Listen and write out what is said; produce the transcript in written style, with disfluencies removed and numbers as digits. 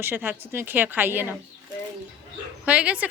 বসে থাকছি, তুমি খেয়ে খাইয়ে নাও। হয়ে গেছে।